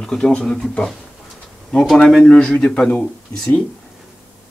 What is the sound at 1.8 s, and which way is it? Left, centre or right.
Speech, centre.